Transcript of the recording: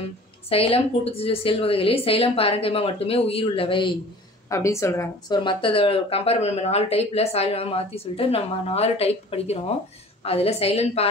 Xylem கூட்டுத்திசு செல் வகைகளில் xylem parenchyma மட்டுமே உயிர் உள்ளவை அப்படின்னு சொல்கிறாங்க. ஸோ மற்றதை கம்பேர் பண்ண நம்ம 4 டைப்பில், சாரி நான் மாற்றி சொல்லிட்டு நம்ம 4 டைப் படிக்கிறோம். அதில் சைலண்ட்.